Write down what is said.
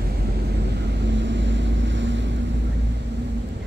(no speech)